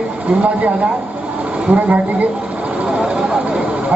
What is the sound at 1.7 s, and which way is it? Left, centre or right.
Speech, right.